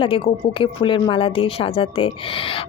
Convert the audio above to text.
লাগে গপুকে ফুলের মালা দিয়ে সাজাতে।